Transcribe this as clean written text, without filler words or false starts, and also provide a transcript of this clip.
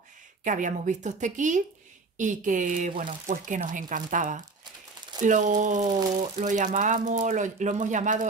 Que habíamos visto este kit y que, bueno, pues que nos encantaba. Lo hemos llamado.